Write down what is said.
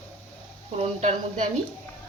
ফোড়নটার মধ্যে আমি।